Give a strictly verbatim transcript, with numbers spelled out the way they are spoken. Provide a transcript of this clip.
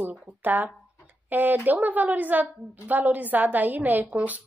Tá? É, deu uma valoriza-, valorizada aí, né, com os